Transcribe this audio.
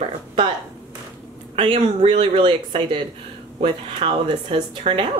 But I am really, really excited with how this has turned out.